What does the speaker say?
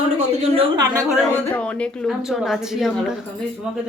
কতজন লোক রান্নাঘরের মধ্যে? অনেক লোকজন আছি আমরা।